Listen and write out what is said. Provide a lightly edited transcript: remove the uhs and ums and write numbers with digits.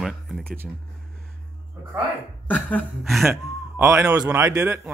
In the kitchen. I'm crying. All I know is when I did it,